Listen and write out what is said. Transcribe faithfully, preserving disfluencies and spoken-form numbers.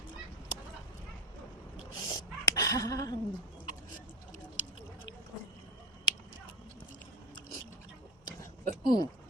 Mm.